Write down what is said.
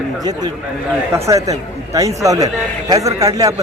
जे तासा आहेत, टाईन्स लावल्या, ह्या जर काढल्या आपण.